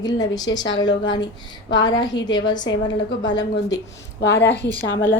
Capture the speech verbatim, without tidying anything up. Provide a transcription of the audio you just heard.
మిగిలిన విశేషాలలో కానీ వారాహి దేవ సేవనలకు బలం ఉంది. వారాహి శ్యామల.